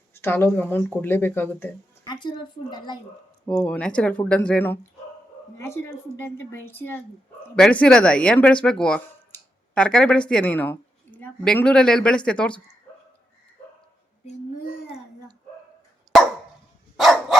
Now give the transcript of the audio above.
Stall ಅವ್ರಿಗೆ amount ಕೊಡಲೇಬೇಕಾಗುತ್ತೆ. Natural food ಅಲ್ಲ ಇದು. ಓ, ನ್ಯಾಚುರಲ್ ಫುಡ್ ಅಂದ್ರೇನು? ನ್ಯಾಚುರಲ್ ಫುಡ್ ಅಂದ್ರೆ ಬೆಳೆಸಿರೋದು. ಬೆಳೆಸಿರೋದ? ಏನು ಬೆಳೆಸ್ಬೇಕು? ತರಕಾರಿ ಬೆಳೆಸ್ತೀಯ ನೀನು? ಇಲ್ಲ. ಬೆಂಗಳೂರಲ್ಲಿ ಎಲ್ಲಿ ಬೆಳೆಸ್ತೀಯ ತೋರಿಸು. ಬೆಂಗಳೂರಲ್ಲ.